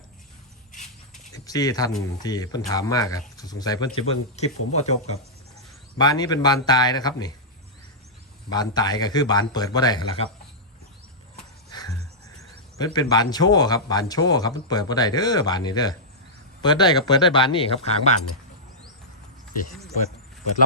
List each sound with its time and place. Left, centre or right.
1.3 s a sound: centre
2.2 s speech: centre
6.0 s speech: centre
8.4 s speech: centre
11.7 s wheeze: centre
12.4 s speech: centre